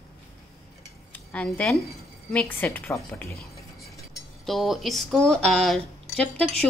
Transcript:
And then mix it properly. तो इसको जब तक।